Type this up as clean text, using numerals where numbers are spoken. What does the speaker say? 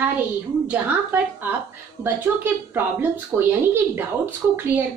रही हूँ जहां पर आप बच्चों के प्रॉब्लम्स को यानी कि डाउट्स को क्लियर।